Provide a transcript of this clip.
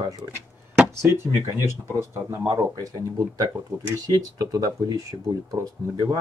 С этими, конечно, просто одна морока. Если они будут так вот висеть, то туда пылище будет просто набиваться.